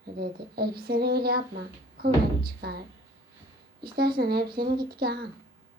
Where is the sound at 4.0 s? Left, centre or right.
Right.